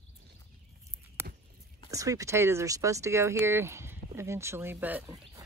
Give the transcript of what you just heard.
Sweet potatoes are supposed to go here eventually, but